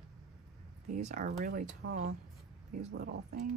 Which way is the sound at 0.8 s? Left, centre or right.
Right.